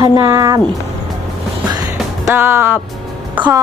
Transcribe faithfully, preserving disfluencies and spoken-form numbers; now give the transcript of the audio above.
นาม ตอบ ค.